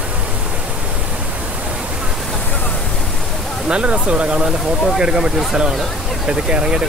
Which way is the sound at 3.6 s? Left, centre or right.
Right.